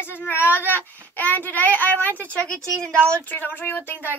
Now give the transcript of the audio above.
It's Esmeralda, and today I went to Chuck E. Cheese and Dollar Tree. So I'm going to show you what things I